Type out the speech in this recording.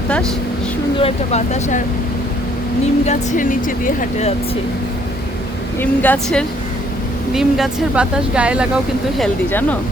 বাতাস, সুন্দর একটা বাতাস, আর নিম গাছের নিচে দিয়ে হেঁটে যাচ্ছি। নিম গাছের বাতাস গায়ে লাগাও কিন্তু হেলদি, জানো।